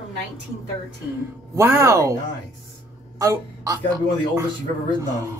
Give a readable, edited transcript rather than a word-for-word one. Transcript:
From 1913. Wow. Very nice. It's got to be one of the oldest you've ever ridden on.